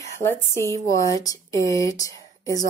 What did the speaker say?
Let's see what it is.